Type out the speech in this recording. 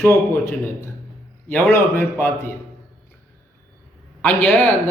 Show போச்சு நேற்று. எவ்வளோ பேர் பார்த்தீங்க? அங்கே அந்த